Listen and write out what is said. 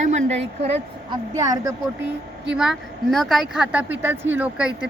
मंडळी, खरंच अगदी अर्धपोटी किंवा न काही खाता पिताच ही लोक इथे.